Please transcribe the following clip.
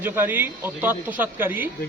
কার্যকারী, অর্থ আত্মসাৎকারী।